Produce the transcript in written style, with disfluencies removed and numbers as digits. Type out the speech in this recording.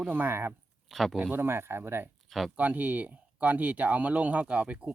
โดมาครับ ครับผม ไตรโคเดอร์มาขายบ่ได้ ครับ ก่อนที่จะเอามาลงเขาก็เอาไปคลุก